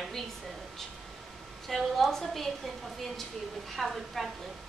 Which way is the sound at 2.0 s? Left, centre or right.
Centre.